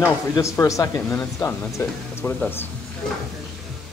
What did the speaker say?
No, just for a second, and then it's done. That's it. That's what it does.